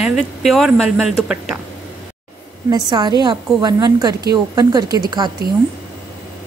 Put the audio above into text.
With pure मलमल दुपट्टा। मैं सारे आपको वन वन करके ओपन करके दिखाती हूँ।